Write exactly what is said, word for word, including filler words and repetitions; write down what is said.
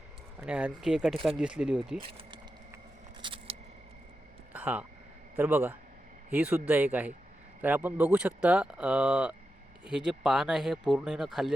आणि आणखी एका ठिकाणी दिसलेली होती. हां, तर बघा, ही सुद्धा एक आहे. तर आपण बघू शकता, हे जे पान आहे पूर्ण खाल्ले.